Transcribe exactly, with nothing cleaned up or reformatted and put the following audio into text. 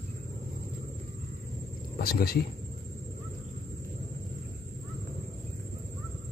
Pas enggak sih?